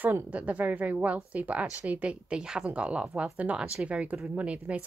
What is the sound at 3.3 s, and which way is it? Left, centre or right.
A woman's voice, centre.